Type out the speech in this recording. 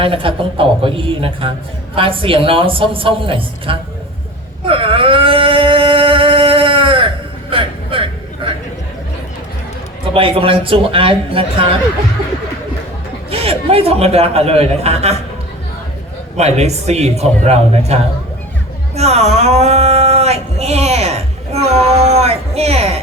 นะคะ ต้องต่อเก้าอี้นะคะฟังเสียงน้องส้มๆหน่อยสิคะ กระใบกำลังจูอาร์ตนะคะ ไม่ธรรมดาเลยนะคะอ่ะ หมายเลข4ของเรานะคะ งอ แง่งอแง่